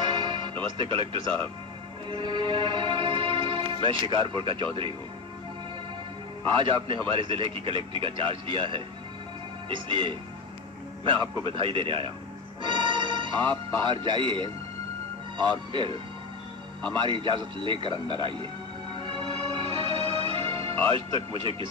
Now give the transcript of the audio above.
नमस्ते कलेक्टर साहब, मैं शिकारपुर का चौधरी हूँ। आज आपने हमारे जिले की कलेक्ट्री का चार्ज लिया है, इसलिए मैं आपको बधाई देने आया हूँ। आप बाहर जाइए और फिर हमारी इजाजत लेकर अंदर आइए। आज तक मुझे किसी